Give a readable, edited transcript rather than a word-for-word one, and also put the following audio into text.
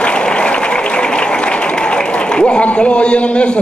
Waxaa kale oo iyana meesha.